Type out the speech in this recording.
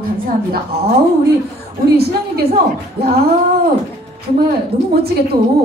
감사합니다. 아우, 우리 신랑님께서 야, 정말 너무 멋지게 또.